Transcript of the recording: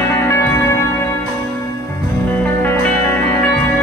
(no speech)